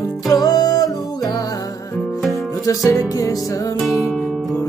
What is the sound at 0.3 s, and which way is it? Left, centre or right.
Music, left.